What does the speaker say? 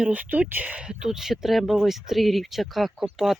Ростуть. Тут ще треба ось три рівчака копати.